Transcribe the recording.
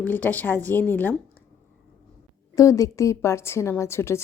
টেবিলটা সাজিয়ে নিলাম। তো দেখতেই পারছেন আমার ছোট।